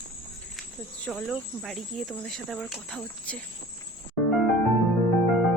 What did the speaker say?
তো চলো বাড়ি গিয়ে তোমাদের সাথে আবার কথা হচ্ছে।